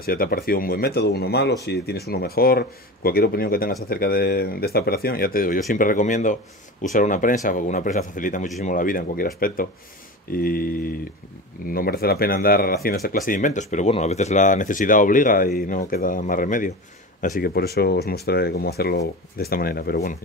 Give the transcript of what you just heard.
Si te ha parecido un buen método, uno malo, si tienes uno mejor, cualquier opinión que tengas acerca de esta operación. Ya te digo, yo siempre recomiendo usar una prensa, porque una prensa facilita muchísimo la vida en cualquier aspecto y no merece la pena andar haciendo esta clase de inventos, pero bueno, a veces la necesidad obliga y no queda más remedio. Así que por eso os mostraré cómo hacerlo de esta manera, pero bueno.